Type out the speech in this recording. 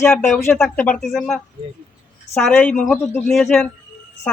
আড্ডায় বসে থাকতে পারতেছেন না। স্যার এই মহৎ উদ্যোগ নিয়েছেন।